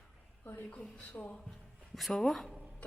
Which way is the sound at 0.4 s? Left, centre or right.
Left.